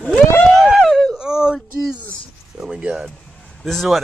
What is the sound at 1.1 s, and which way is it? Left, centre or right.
Speech, centre.